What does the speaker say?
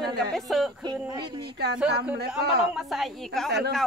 ก็ไปเสอะขึ้น วิธีการทำแล้วก็ เอามาลงมาใส่อีก ก็เอาอันเก่า